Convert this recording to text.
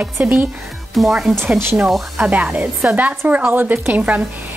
To be more intentional about it. So that's where all of this came from.